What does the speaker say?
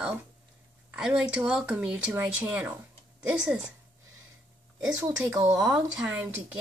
I'd like to welcome you to my channel. This will take a long time to get.